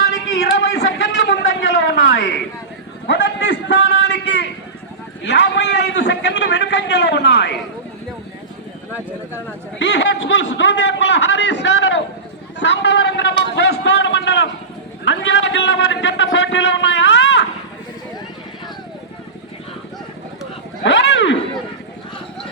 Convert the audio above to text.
20 సెకండ్లు ముందంజలో ఉన్నాయి. మొదటి స్థానానికి 55 సెకండ్లు వెనుకంజలో ఉన్నాయి. డిహెచ్ బుల్స్ దూదేకుల హరీష్ గారు, సాంబవరం గ్రామం, గోస్పాడు మండలం, నంద్యాల జిల్లా వారి జత పోటీలో ఉన్నాయా? ఏయ్!